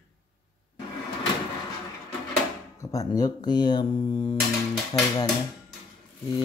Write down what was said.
Các bạn nhấc cái khay ra nhé. Cái